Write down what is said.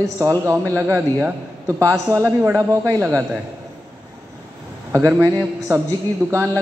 Stall गांव में लगा दिया तो पास वाला भी वड़ा पाव का ही लगाता है। अगर मैंने सब्जी की दुकान।